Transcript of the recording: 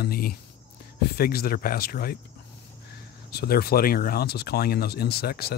The figs that are past ripe. So they're flooding around, so it's calling in those insects.